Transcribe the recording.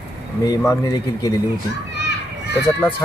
मी मागणी देखील केलेली होती. त्याच्यातलाच.